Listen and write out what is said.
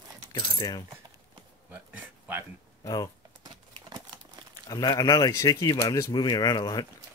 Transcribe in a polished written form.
God damn. What? What happened? Oh. I'm not like shaky, but I'm just moving around a lot.